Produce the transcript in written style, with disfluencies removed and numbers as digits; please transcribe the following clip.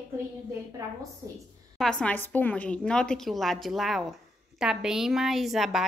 Declínio dele pra vocês. Em relação à espuma, gente, nota que o lado de lá, ó, tá bem mais abaixo.